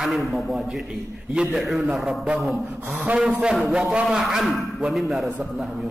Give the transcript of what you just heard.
Can ilmadaajici yadcuuna rabbahum khawfan wa tamacan wa mima rasaqnaahum.